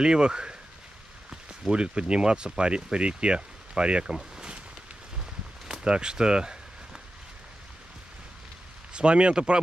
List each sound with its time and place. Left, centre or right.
0.0 s speech: right
1.7 s speech: right
5.7 s a sound: right
8.9 s speech: right